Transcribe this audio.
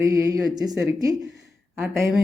అయ్యి వచ్చేసరికి ఆ టైం.